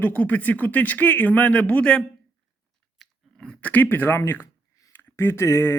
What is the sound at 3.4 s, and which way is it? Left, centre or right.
Speech, left.